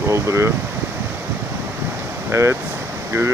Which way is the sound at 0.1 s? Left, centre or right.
Right.